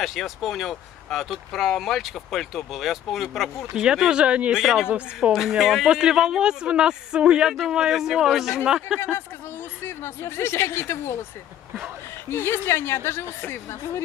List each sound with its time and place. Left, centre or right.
0.0 s speech: centre
4.6 s speech: centre
4.8 s speech: centre
5.3 s speech: centre
9.8 s a woman's voice: left
12.3 s a woman's voice: left